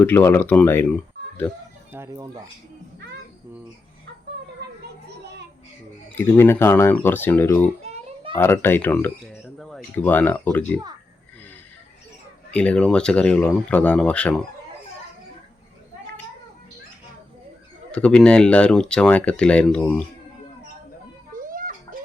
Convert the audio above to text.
വീട്ടിൽ വളർത്തുന്നുണ്ടായിരുന്നു ഇത്. ഇത് പിന്നെ കാണാൻ കുറച്ചുണ്ട്, ഒരു 6-8 ഐറ്റമുണ്ട്. Iguana origin. ഇലകളും പച്ചക്കറികളുമാണ് പ്രധാന ഭക്ഷണം. ഇതൊക്കെ പിന്നെ എല്ലാവരും ഉച്ചമയക്കത്തിലായിരുന്നു തോന്നുന്നു.